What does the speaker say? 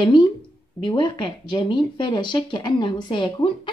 جميل بواقع جميل فلا شك أنه سيكون.